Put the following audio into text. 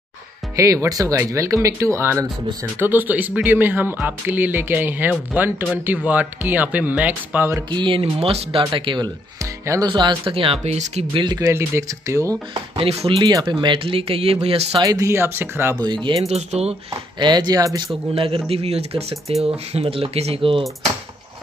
Hey what's up guys, welcome back to Anand solution. तो दोस्तों इस वीडियो में हम आपके लिए लेके आए हैं 120 वाट की यहाँ पे मैक्स पावर की यानी मस्त डाटा केबल। यहाँ दोस्तों आज तक यहाँ पे इसकी बिल्ड क्वालिटी देख सकते हो, यानी फुल्ली यहाँ पे मेटलिक है। ये भैया शायद ही आपसे ख़राब होएगी। यानी दोस्तों एज आप इसको गुंडागर्दी भी यूज कर सकते हो मतलब किसी को।